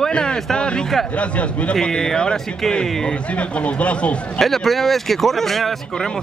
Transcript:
Buena, está rica. Gracias, ahora sí que... Con los brazos. ¿Es la primera vez que corres? Es la primera vez que corremos.